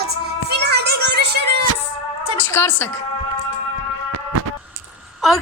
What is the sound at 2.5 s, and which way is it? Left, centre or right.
Speech, centre.